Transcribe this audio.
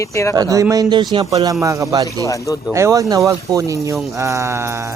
At reminders nga pala mga kabady, ay wag na wag po ninyong